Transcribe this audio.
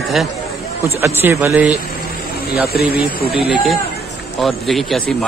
है। कुछ अच्छे भले यात्री भी फ्रूटी लेके, और देखिए कैसी।